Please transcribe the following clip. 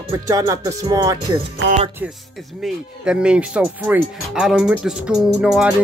But y'all not the smartest. Artist is me. That means so free. I don't went to school, no, I didn't.